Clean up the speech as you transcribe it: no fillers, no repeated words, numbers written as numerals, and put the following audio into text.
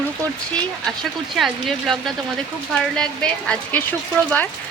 শুরু করছি। আশা করছি আজকের ব্লগটা তোমাদের খুব ভালো লাগবে। আজকে শুক্রবার।